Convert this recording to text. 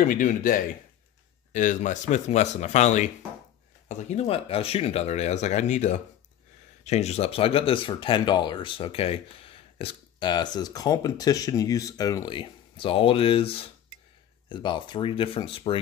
Gonna be doing today is my Smith & Wesson. I was like, you know what? I was shooting it the other day. I was like, I need to change this up. So I got this for $10, okay? It says competition use only. So all it is is about three different springs.